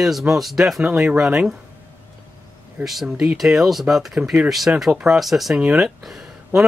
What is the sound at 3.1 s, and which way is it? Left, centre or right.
Speech, centre.